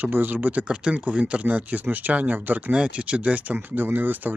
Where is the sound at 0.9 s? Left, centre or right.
Right.